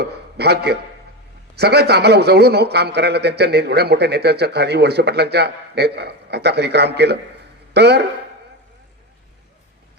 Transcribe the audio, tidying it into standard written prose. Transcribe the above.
भाग्य सगळ्याच आम्हाला जवळून हो काम करायला त्यांच्या एवढ्या मोठ्या नेत्याच्या खाली, वळसे पाटलांच्या हाताखाली काम केलं. तर.